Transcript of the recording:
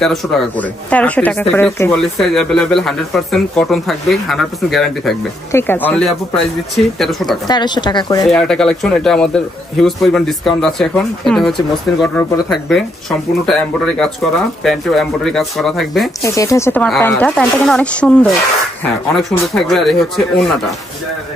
1300 টাকা করে। 1300 টাকা করে, ওকে। 44 size available, 100% cotton থাকবে, 100% গ্যারান্টি থাকবে। ঠিক আছে। অনলি আপু প্রাইস দিচ্ছি 1300 টাকা। 1300 টাকা করে। এই আরেকটা কালেকশন, এটা আমাদের হিউজ পরিমাণ ডিসকাউন্ট আছে এখন। এটা হচ্ছে মসলিন কটনের উপরে থাকবে, সম্পূর্ণটা এমব্রয়ডারি কাজ করা, প্যান্টেও এমব্রয়ডারি কাজ করা থাকবে। এই যে এটা হচ্ছে তোমার প্যান্টটা, প্যান্টটা কিন্তু অনেক সুন্দর। হ্যাঁ, অনেক সুন্দর থাকবে। আর এই হচ্ছে ওড়নাটা।